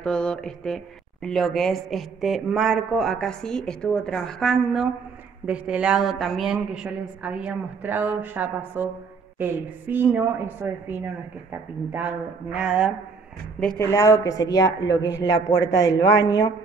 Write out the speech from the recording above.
Todo lo que es este marco. Acá sí estuvo trabajando. De este lado también, que yo les había mostrado, ya pasó el fino. Eso es fino, no es que está pintado nada. De este lado, que sería lo que es la puerta del baño.